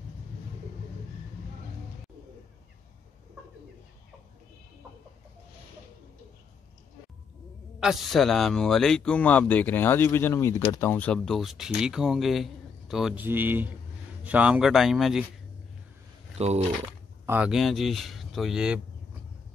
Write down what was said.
अस्सलामुअलैकुम, आप देख रहे हैं हाजी पिजन। उम्मीद करता हूँ सब दोस्त ठीक होंगे। तो जी शाम का टाइम है जी, तो आ गए हैं जी। तो ये।